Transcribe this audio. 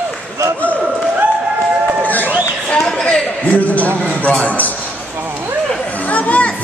Okay. We are the Gentlemen Brides.